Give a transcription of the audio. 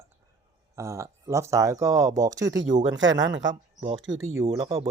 รับสายก็บอกชื่อที่อยู่กันแค่นั้นนะครับ บอกชื่อที่อยู่แล้วก็เบอร์